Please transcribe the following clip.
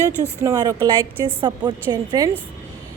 చూస్తున్న వారు ఒక లైక్ చేసి సపోర్ట్ చేయండి ఫ్రెండ్స్.